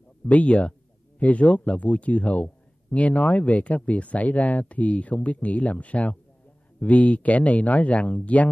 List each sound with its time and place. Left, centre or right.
0.3 s speech: left